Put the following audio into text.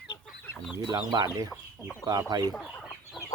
อันนี้หลังบ้านนี่อยู่ป่าไผ่